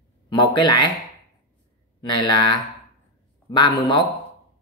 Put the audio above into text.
Một cái lẻ này là 31.